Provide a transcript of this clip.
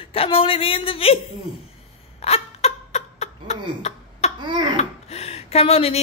Come on and end the video. Come on and